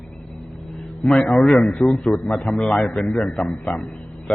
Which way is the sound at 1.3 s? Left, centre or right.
Centre.